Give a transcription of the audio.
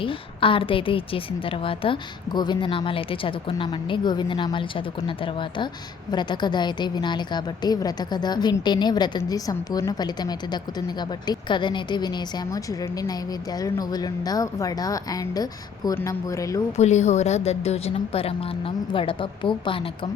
ఆరతి అయితే ఇచ్చేసిన తర్వాత గోవిందనామాలు అయితే చదువుకున్నామండి. గోవిందనామాలు చదువుకున్న తర్వాత వ్రత కథ అయితే వినాలి కాబట్టి వ్రత కథ వింటేనే వ్రతంది సంపూర్ణ ఫలితం అయితే దక్కుతుంది కాబట్టి కథనైతే వినేసాము. చూడండి, నైవేద్యాలు నువ్వులుండ, వడ అండ్ పూర్ణం బూరెలు, పులిహోర, దద్దోజనం, పరమాన్నం, వడపప్పు, పానకం.